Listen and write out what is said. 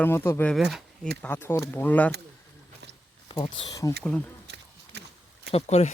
মতো ভেবে এই পাথর বোল্ডার পথ সংকলন সব করে।